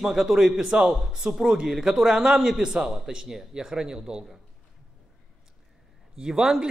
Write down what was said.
Которые писал супруге, или которые она мне писала, точнее, я хранил долго. Евангелие.